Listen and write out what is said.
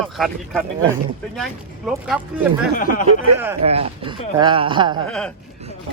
คันอีกคันหนึงเลยแต่ยังลบกลับขึ้นไหม เออ